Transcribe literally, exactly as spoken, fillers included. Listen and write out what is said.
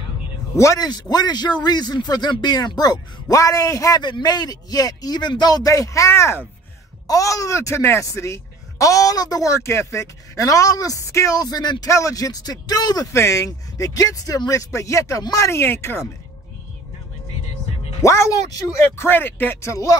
What is, what is your reason for them being broke? Why they haven't made it yet, even though they have all of the tenacity, all of the work ethic, and all the skills and intelligence to do the thing that gets them rich, but yet the money ain't coming? Why won't you accredit that to luck?